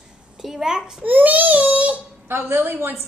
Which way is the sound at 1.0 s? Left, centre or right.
Right.